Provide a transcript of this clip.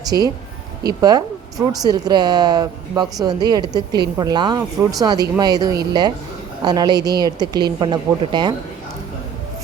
இப்போ ஃப்ரூட்ஸ் இருக்கிற பாக்ஸ் வந்து எடுத்து க்ளீன் பண்ணலாம். ஃப்ரூட்ஸும் அதிகமாக எதுவும் இல்லை, அதனால் இதையும் எடுத்து க்ளீன் பண்ண போட்டுட்டேன்.